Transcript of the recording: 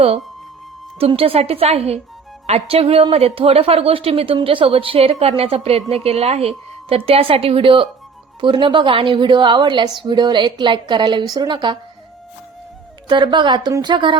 तुमच्यासाठीच आहे. आजच्या व्हिडिओमध्ये थोड्याफार गोष्टी मी तुमच्यासोबत शेअर करण्याचा प्रयत्न केला आहे, तर त्यासाठी व्हिडिओ पूर्ण बघा आणि व्हिडिओ आवडल्यास व्हिडिओला एक लाईक करायला विसरू नका. तर बघा, तुमच्या घरा.